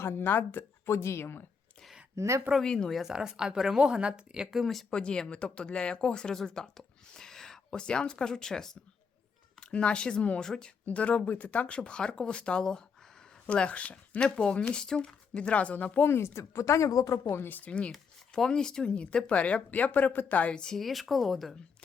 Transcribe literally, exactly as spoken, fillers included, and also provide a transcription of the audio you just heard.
Над подіями. Не про війну я зараз, а перемога над якимись подіями, тобто для якогось результату. Ось я вам скажу чесно, наші зможуть доробити так, щоб Харкову стало легше. Не повністю, відразу на повністю. Питання було про повністю. Ні. Повністю ні. Тепер я, я перепитаю цією ж колодою.